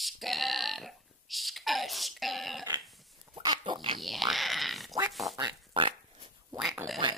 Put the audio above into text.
Skr, skr, skr. Ja.